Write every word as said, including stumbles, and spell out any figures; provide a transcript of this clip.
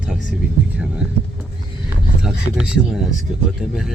Taksi bindik hemen. Takside şu var aşkım. Ödeme.